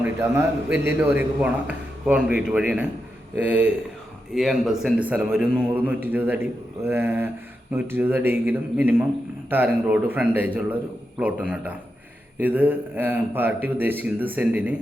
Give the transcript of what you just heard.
എന്നാൽ വലിയ ലോറിയൊക്കെ പോണ കോൺക്രീറ്റ് വഴിയാണ്. ഈ 80 സെൻറ്റ് സ്ഥലം ഒരു 100-120 അടി, 120 അടിയെങ്കിലും minimum tarring road ഫ്രണ്ടേജുള്ള ഒരു പ്ലോട്ടാണ് കേട്ടോ. ഇത് പാർട്ടി ഉദ്ദേശിക്കുന്നത് സെൻറ്റിന്.